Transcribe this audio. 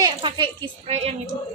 Pakai kispray yang itu.